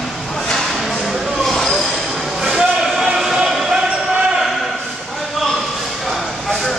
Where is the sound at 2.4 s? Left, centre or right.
Centre.